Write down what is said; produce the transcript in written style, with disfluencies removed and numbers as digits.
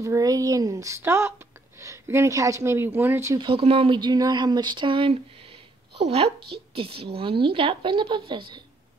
Viridian and stop. You're going to catch maybe one or two Pokemon. We do not have much time. Oh, how cute this one you got from the professor.